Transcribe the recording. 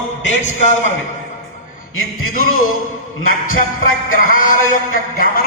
Dates కాదు మనవి. ఈ తిథులు నక్షత్ర గ్రహాల యొక్క గమనం.